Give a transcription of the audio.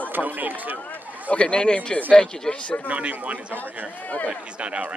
No name two. Okay, name two. Thank you, Jason. No name one is over here. Okay. But he's not out right.